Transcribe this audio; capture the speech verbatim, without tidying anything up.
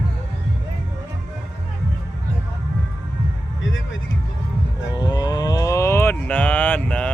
ও না না।